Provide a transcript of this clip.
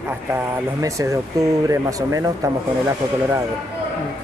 Hasta los meses de octubre más o menos estamos con el ajo colorado.